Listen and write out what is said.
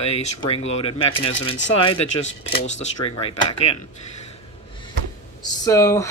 A spring-loaded mechanism inside that just pulls the string right back in. So